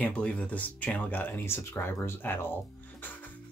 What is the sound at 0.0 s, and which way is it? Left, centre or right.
Speech, left.